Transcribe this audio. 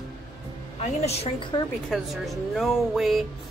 I'm going to shrink her because there's no way.